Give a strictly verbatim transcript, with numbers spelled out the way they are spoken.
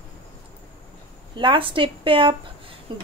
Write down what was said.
Last step पे आप।